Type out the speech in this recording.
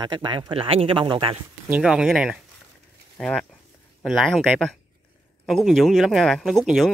Các bạn phải lãi những cái bông đầu cành, những cái bông như thế này nè. Đây các bạn, mình lãi không kịp á, nó rút dinh dưỡng dữ lắm nha các bạn, nó rút dinh dưỡng.